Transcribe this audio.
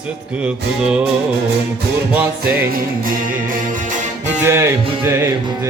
Sıtkı kulun kurban senindir. Hudey hudey hudey.